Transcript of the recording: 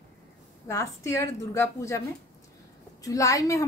Last year Durga Puja में जुलाई में हम।